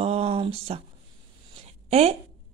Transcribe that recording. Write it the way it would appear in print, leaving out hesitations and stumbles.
Comme ça. Et.